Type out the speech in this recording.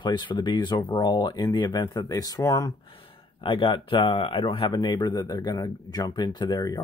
Place for the bees overall in the event that they swarm. I don't have a neighbor that they're going to jump into their yard.